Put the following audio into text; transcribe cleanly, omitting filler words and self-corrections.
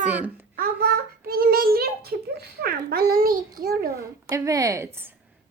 Ama benim ellerim köpük şu an. Ben onu yıkıyorum. Evet.